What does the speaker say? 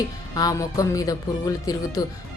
ఆ ముఖం మీద పురుగులు తిరుగుతూ.